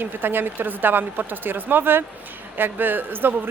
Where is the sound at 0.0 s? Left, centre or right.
Right.